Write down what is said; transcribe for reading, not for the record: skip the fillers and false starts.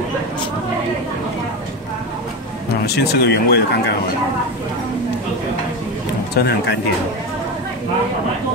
先吃个原味的看看好了，真的很甘甜。